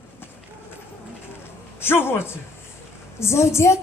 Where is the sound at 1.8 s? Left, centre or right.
Left.